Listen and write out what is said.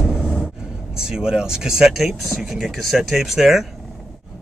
Let's see what else. Cassette tapes. You can get cassette tapes there.